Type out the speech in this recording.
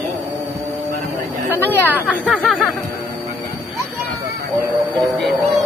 Seneng ya?